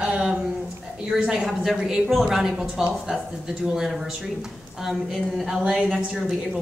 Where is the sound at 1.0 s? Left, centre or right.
Centre.